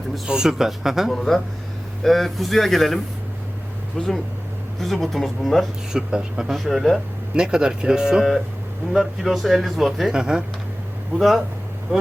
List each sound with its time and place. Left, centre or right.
0.3 s speech: centre
1.1 s speech: centre
5.9 s speech: centre
6.5 s speech: centre
7.3 s speech: centre
10.1 s speech: centre
11.2 s speech: centre